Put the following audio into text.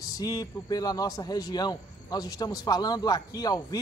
Município, pela nossa região. Nós estamos falando aqui ao vivo.